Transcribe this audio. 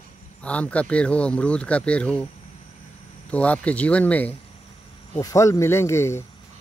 आम का पेड़ हो, अमरूद का पेड़ हो, तो आपके जीवन में वो फल मिलेंगे।